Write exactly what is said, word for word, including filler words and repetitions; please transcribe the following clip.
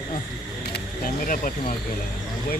Camera पाठीमागे गेला, mobile.